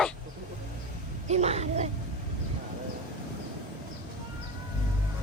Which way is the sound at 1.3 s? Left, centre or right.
Centre.